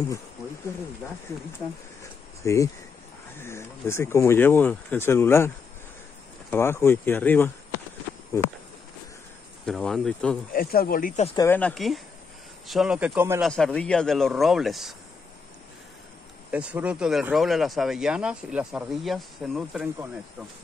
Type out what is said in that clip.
Oye, te arriesgaste ahorita. Sí. Es que como llevo el celular abajo y arriba, pues, grabando y todo. Estas bolitas que ven aquí son lo que comen las ardillas de los robles. Es fruto del roble las avellanas y las ardillas se nutren con esto.